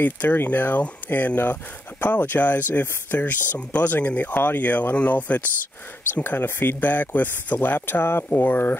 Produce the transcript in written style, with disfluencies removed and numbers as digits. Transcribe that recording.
8:30 now, and I apologize if there's some buzzing in the audio. I don't know if it's some kind of feedback with the laptop or